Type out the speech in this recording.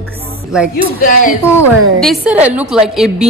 Like, you guys, people were, they said I look like a bean.